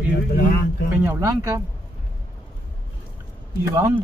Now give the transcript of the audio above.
Blanca. Peña Blanca. Y van.